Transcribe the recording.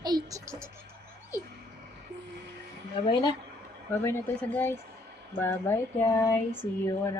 Ay, chiki, chiki, chiki. Bye-bye na. Bye-bye na tayo sa guys. Bye-bye, guys. See you on